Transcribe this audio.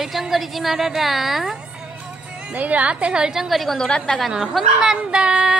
얼쩡거리지 말아라. 너희들 앞에서 얼쩡거리고 놀았다가는 혼난다.